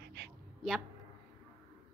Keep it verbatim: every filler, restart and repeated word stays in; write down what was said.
Yep.